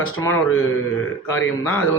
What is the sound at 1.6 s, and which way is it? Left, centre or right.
Speech, centre.